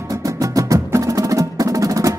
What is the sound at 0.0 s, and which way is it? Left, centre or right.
Music, right.